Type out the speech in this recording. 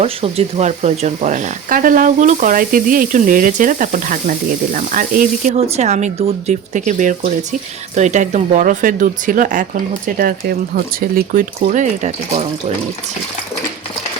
সবজি ধোয়ার প্রয়োজন পড়ে না। কাটা লাউগুলো কড়াইতে দিয়ে একটু নেড়ে চেড়ে তারপর ঢাকনা দিয়ে দিলাম। আর এইদিকে হচ্ছে আমি দুধ ডিপ থেকে বের করেছি, তো এটা একদম বরফের দুধ ছিল, এখন হচ্ছে এটাকে হচ্ছে লিকুইড করে এটাকে গরম করে নিচ্ছি।